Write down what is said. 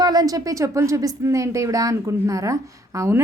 అని చెప్పి చెప్పులు చూపిస్తుంది ఏంటి ఈవిడ అనుకుంటున్నారా? అవును.